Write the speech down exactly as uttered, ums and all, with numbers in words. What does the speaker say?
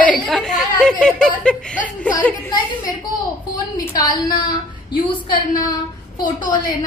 पहले भी था यार मेरे पास, बस फर्क इतना है कि मेरे को फोन निकालना, यूज करना, फोटो लेना।